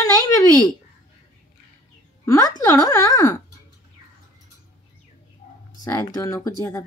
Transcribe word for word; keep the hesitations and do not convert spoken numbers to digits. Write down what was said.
नहीं बेबी, मत लड़ो ना। शायद दोनों को ज्यादा।